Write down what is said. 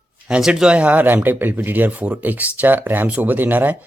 Handset जो आहे हा रॅम टाईप LPDDR4Xच्या रॅमसोबत येणार आहे.